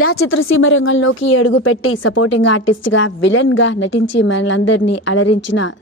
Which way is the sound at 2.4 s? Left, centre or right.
Left.